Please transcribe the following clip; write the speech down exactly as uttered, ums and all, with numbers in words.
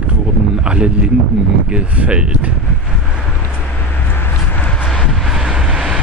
Wurden alle Linden gefällt.